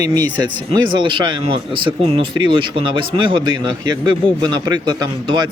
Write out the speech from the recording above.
Місяць, ми залишаємо секундну стрілочку на 8 годинах. Якби був би, наприклад, там.